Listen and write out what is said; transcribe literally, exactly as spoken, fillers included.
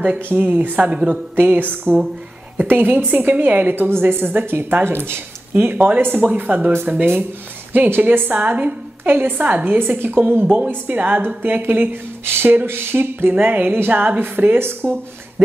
Aqui, sabe, grotesco. Tem vinte e cinco mililitros todos esses daqui, tá, gente? E olha esse borrifador também. Gente, ele sabe, ele sabe. E esse aqui, como um bom inspirado, tem aquele cheiro chipre, né? Ele já abre fresco.